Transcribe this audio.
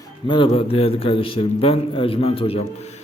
Merhaba değerli kardeşlerim, ben Ercüment Hocam.